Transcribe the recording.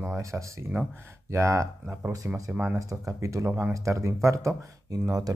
No es así, ¿no? Ya la próxima semana estos capítulos van a estar de infarto y no te